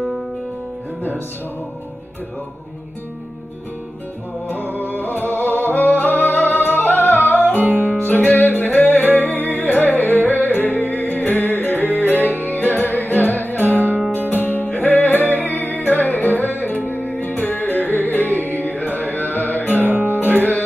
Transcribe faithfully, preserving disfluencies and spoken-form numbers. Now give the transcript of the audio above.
in their song at all. Oh, singing, hey, hey, hey, yeah, yeah, hey, hey, hey, yeah, yeah, yeah.